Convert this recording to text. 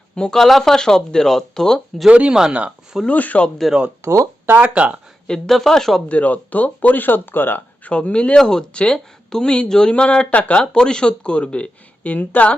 মোকালাফা শব্দের অর্থ জরিমানা, ফুলুস শব্দের অর্থ টাকা, ইদ্দাফা শব্দের অর্থ পরিশোধ করা। সব মিলিয়ে হচ্ছে তুমি জরিমানার টাকা পরিশোধ করবে। ইনতা।